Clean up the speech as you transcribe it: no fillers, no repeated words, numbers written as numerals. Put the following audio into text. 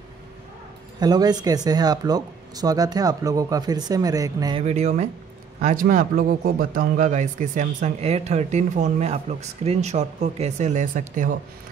Hello guys, कैसे हैं आप लोग। स्वागत है आप लोगों का फिर से मेरे एक नए वीडियो में। आज मैं आप लोगों को बताऊंगा गाइस कि सैमसंग A13 phone में आप लोग स्क्रीनशॉट को कैसे ले सकते हो।